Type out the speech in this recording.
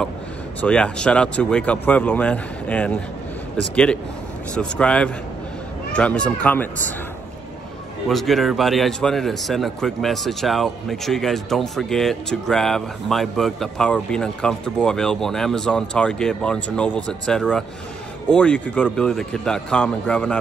So yeah, shout out to Wake Up Pueblo, man, and let's get it. Subscribe, drop me some comments. What's good, everybody? I just wanted to send a quick message out. Make sure you guys don't forget to grab my book, The Power of Being Uncomfortable, available on Amazon, Target, Barnes & Nobles, etc. Or you could go to billythekid.com and grab an